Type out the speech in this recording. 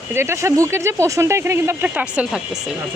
এটার সাথে বুকের যে পোর্শনটা, এখানে কিন্তু একটা টার্সেল থাকতেছে।